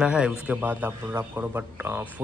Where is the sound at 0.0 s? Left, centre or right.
Centre.